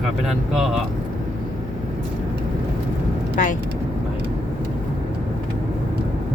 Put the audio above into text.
กลับไปทันก็ ไป ไป